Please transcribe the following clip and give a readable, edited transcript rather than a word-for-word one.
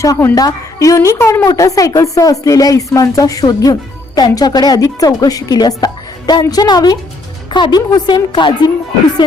Honda unicorn मोटरसायकलसह असलेल्या इसमांचा शोध घेऊन त्यांच्याकडे अधिक चौकशी केली असता त्यांचे नावे खादिम हुसेन काझिम हुसेन.